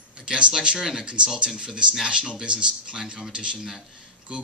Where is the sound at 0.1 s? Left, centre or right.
Right.